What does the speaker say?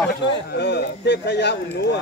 เทพชายาอุ่นหนู